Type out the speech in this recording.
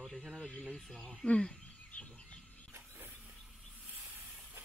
我等一下那个鱼闷死了哈。嗯。